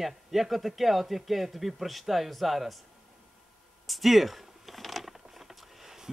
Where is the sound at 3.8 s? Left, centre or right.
Centre.